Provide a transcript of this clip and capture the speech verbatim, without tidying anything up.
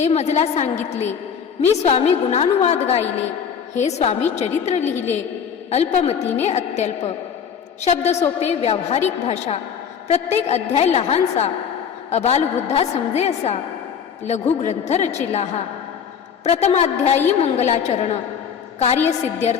मजला सांगितले. मी स्वामी गुणानुवाद गाईले, हे स्वामी चरित्र लिहिले अल्पमतीने अत्यल्प. शब्द सोपे, व्यावहारिक भाषा, प्रत्येक अध्याय लहानसा, अबालवृद्धा समजे असा लघु ग्रंथ रचिला हा. प्रथमाध्यायी मंगलाचरण, कार्यसिद्ध्यर्थ.